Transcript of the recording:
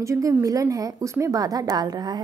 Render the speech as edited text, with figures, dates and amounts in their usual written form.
जो उनके मिलन है उसमें बाधा डाल रहा है।